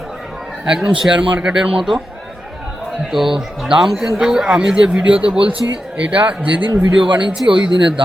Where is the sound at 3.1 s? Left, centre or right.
Centre; by 6.5 s right.